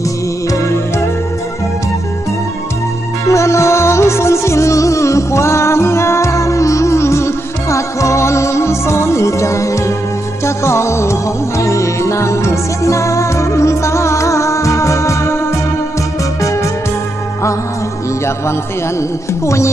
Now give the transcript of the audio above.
เมื่อน้องสูญสิ้น ความงาม ขาดคนสนใจ จะต้องห้องให้นั่งเสียน้ำตา อ้ายอยากหวังเตือนผู้หญ